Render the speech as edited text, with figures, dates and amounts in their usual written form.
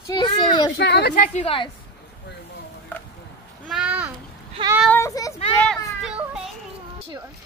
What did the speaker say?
Seriously, I'm gonna protect you guys. Mom, how is this branch still hanging on? Sure.